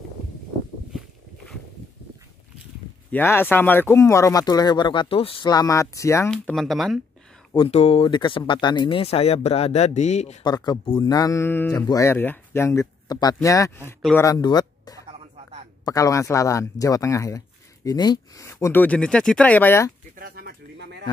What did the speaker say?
Ya, assalamualaikum warahmatullahi wabarakatuh. Selamat siang teman-teman. Untuk di kesempatan ini saya berada di perkebunan jambu air ya, yang di tepatnya Kelurahan Duwet, Pekalongan Selatan, Jawa Tengah ya. Ini untuk jenisnya Citra ya Pak ya? Citra sama Delima merah.